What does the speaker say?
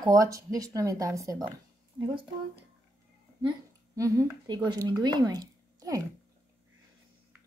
Pacote. Deixa eu experimentar se é bom. É gostoso, né? Uhum. Tem gosto de amendoim, mãe? Tem.